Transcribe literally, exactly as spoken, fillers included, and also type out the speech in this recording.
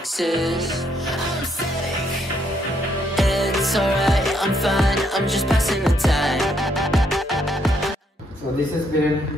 Exes. I'm sick. It's alright, I'm fine, I'm just passing the time. So this has been.